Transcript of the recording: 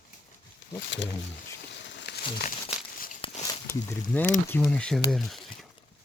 От умнички. Ось. Такі дрібненькі вони ще виростуть.